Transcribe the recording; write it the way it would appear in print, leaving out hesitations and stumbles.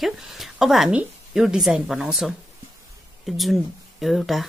अब हामी यो डिजाइन बनाउँछौँ, जुन एउटा।